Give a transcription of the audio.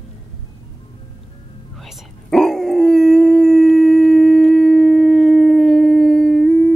Who is it?